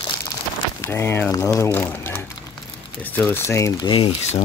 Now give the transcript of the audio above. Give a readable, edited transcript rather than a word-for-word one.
Damn, another one, man. It's still the same day, son.